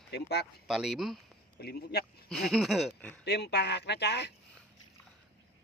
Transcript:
เต็มปาก ปลาหลิม ปลิมพวกยักษ์ เต็มปากนะจ๊ะ